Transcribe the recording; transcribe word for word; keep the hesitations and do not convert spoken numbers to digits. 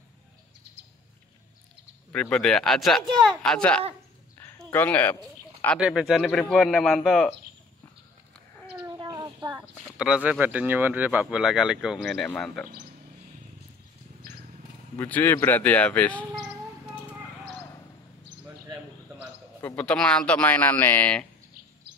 Pripun ya? Ajak, ajak. Kong adek bejane pripun nek mantuk? Terus saya badhe nyuwun sepak bola kali kong nek mantuk. Bujuke berarti habis. Bebete mantuk mainane.